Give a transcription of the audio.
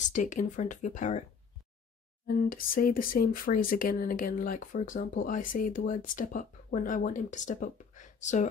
Stick in front of your parrot. And say the same phrase again and again, like for example, I say the word step up when I want him to step up. So